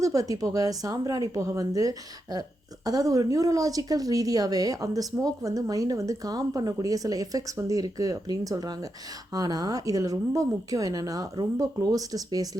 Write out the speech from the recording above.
ஊதுபத்தி புகை, சாம்பிராணி புகை வந்து அதாவது ஒரு நியூரலாஜிக்கல் ரீதியாகவே அந்த ஸ்மோக் வந்து மைண்டை வந்து காம் பண்ணக்கூடிய சில எஃபெக்ட்ஸ் வந்து இருக்குது அப்படின்னு சொல்கிறாங்க. ஆனால் இதில் ரொம்ப முக்கியம் என்னென்னா, ரொம்ப க்ளோஸ்டு ஸ்பேஸில்.